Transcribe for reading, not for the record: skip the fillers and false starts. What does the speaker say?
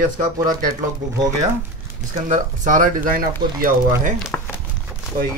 इसका पूरा catalogue book हो गया, इसके अंदर सारा डिज़ाइन आपको दिया हुआ है। तो।